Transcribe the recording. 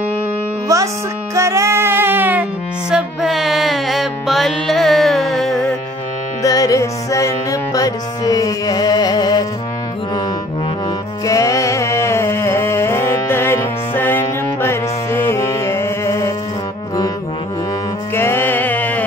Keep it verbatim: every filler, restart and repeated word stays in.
वस करे सभै बल दर्शन परसे गुरु कै, दर्शन परसे गुरु कै।